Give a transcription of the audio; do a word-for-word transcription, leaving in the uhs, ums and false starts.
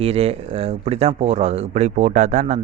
கீரை இப்படி தான் போடுறது. இப்படி போட்டால் தான்.